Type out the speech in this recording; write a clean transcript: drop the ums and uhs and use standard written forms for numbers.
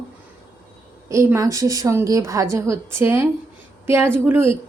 এই মাংসের সঙ্গে ভাজা হচ্ছে। পেঁয়াজগুলো।